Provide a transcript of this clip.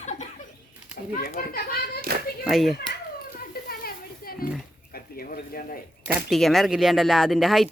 അയ്യേ, കത്തിക്കാൻ വിറകില്ലാണ്ടല്ല, അതിന്റെ ഹൈറ്റ്.